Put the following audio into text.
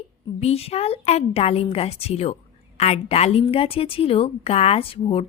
বিশাল এক ডালিম গাছ ছিল, আর ডালিম গাছে ছিল গাছ ভর্তি।